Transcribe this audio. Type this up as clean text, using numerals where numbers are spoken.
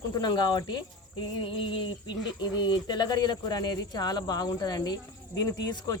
చేసుకుంటున్నాం కాబట్టి ఈ పిండి, ఇది తెల్లగరిజల కూర అనేది చాలా బాగుంటుందండి. దీన్ని తీసుకొచ్చి.